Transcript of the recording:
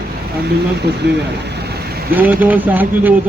आंदोलनात बसलेले आहेत. जवळजवळ 6 किलो वजन.